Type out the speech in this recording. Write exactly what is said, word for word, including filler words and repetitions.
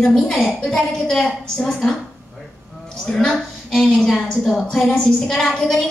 みんなで歌える曲知ってますか？知ってるな。えー、じゃあちょっと声出ししてから曲に。